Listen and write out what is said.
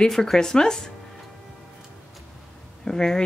For Christmas? Very